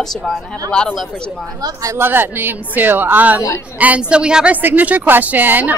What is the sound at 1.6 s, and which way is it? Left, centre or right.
Speech, right.